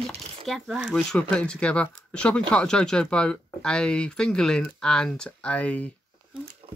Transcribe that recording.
Together. Which we're putting together. A shopping cart, a JoJo boat, a fingerling and a...